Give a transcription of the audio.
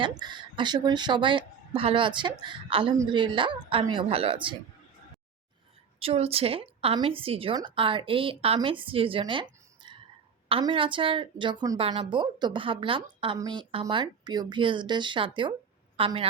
আশা করি সবাই ভালো আছেন। আলহামদুলিল্লাহ, আমিও ভালো আছি। চলছে আমের সিজন, আর এই আমের সিজনে আমের আচার যখন বানাবো তো ভাবলাম আমি আমার প্রিয় ভিউয়ার্সদের সাথেও আমের।